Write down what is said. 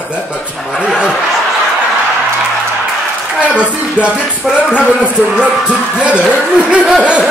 That much money. I have a few ducats, but I don't have enough to rub together.